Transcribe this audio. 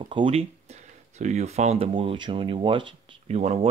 Kodi. So you found the movie which you want to watch.